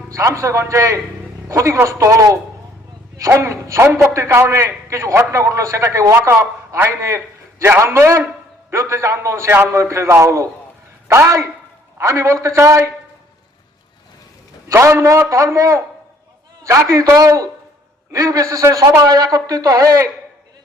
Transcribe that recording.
শামশেরগঞ্জে ক্ষতিগ্রস্ত হলো, সম্পত্তির কারণে কিছু ঘটনা ঘটলো, সেটাকে ওয়াকফ আইনের যে আন্দোলন বিরুদ্ধে যে আন্দোলন, সে আন্দোলন ফেলে দেওয়া হলো। তাই আমি বলতে চাই, জন্ম, ধর্ম, জাতি, দল নির্বিশেষে সবাই একত্রিত হয়ে।